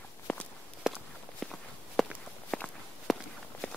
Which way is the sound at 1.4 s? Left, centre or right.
Centre.